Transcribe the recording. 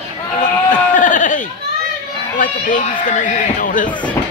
Hey, like a baby's gonna even notice.